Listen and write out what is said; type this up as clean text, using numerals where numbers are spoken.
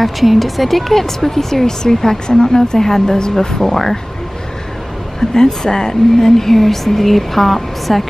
Changes. I did get Spooky Series 3 packs. I don't know if they had those before. But that's that. And then here's the pop section.